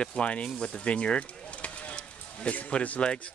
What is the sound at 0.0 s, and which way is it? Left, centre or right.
Speech, left.